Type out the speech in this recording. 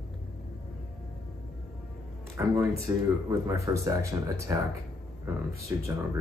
I'm going to, with my first action, attack, shoot General Grievous.